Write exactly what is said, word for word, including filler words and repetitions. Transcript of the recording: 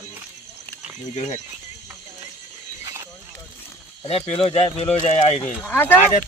બીજો હેડ. અરે પેલો જાય, પેલો જાય, આવી રહ્યો. આ તો? આજે.